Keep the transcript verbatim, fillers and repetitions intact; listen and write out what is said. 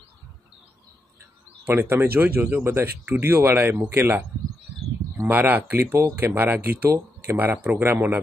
પણ તમે જોઈ જોજો, બધા સ્ટુડિયોવાળાએ મૂકેલા મારા ક્લિપો કે મારા ગીતો કે મારા પ્રોગ્રામોના.